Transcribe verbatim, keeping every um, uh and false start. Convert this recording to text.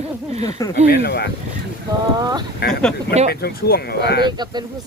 เอาแม่นแล้วว่ะ บ่ ฮะมันเป็นช่วงๆเหรอวะ ตอนนี้ก็เป็นผู้